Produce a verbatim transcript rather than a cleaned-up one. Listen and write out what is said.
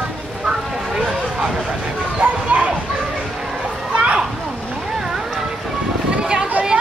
We went to Chicago right now. Oh, yeah. Did y'all go?